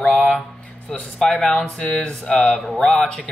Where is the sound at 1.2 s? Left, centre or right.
Centre.